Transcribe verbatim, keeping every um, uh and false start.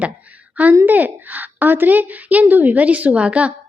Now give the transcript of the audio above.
ಅಂದೆ. ಆದರೆ ಎಂದು ವಿವರಿಸುವಾಗ.